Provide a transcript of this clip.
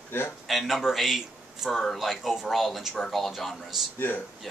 Yeah. And number 8 for like overall Lynchburg all genres. Yeah.